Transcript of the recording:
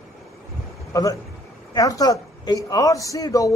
অর্থাৎ এই RC।